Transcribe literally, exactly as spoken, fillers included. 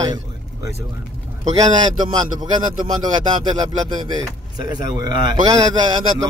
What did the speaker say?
Oye, ¿Por qué andas tomando? ¿Por qué andas tomando gastándote la plata de...? Saca esa huevada. ¿Por qué andas, andas tomando?